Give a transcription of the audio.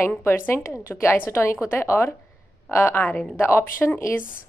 9% जो कि आइसोटोनिक होता है, और RL। The option is